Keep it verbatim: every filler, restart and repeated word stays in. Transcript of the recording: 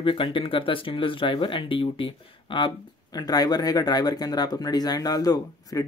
Contain करता है stimulus driver and D U T. आप ड्राइवर रहेगा, ड्राइवर के अंदर आप अपना डिज़ाइन डाल दो, फिर।